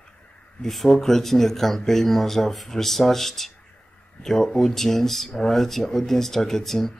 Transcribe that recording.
Before creating a campaign, you must have researched your audience, all right, your audience targeting.